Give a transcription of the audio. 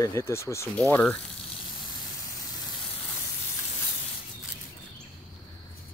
And hit this with some water.